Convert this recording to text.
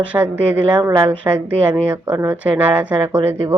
শাক দিয়ে দিলাম। লাল শাক দিয়ে আমি এখন হচ্ছে নাড়াচাড়া করে দিব।